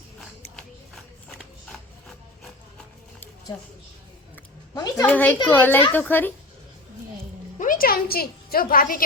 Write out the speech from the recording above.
જો મમ્મી, ચમચી તો હવે હરખું હલાય તો ખરી. મમ્મી, ચમચી જો ભાભી.